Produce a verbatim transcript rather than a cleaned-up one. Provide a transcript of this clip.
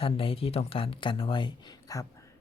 ท่านใดที่ต้องการกันเอาไว้ครับ